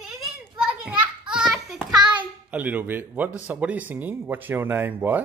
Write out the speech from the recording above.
Isn't vlogging at all the time. A little bit. What are you singing? What's your name? What?